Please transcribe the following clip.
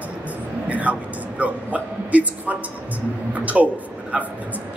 And how we no, what its content told from an African.